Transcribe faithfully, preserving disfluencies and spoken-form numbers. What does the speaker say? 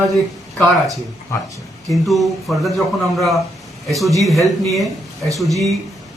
যে কার আছে। আচ্ছা। কিন্তু ফার্দার যখন আমরা এসওজির হেল্প নিয়ে এসওজি।